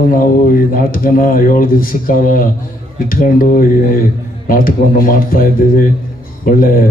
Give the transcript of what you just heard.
ನಾವು ಈ ನಾಟಕನ 7 ದಿವಸ ಕಾಲ ಇಟ್ಕೊಂಡು ಈ ನಾಟಕವನ್ನು ಮಾಡ್ತಾ ಇದ್ದೀವಿ. ಒಳ್ಳೆ.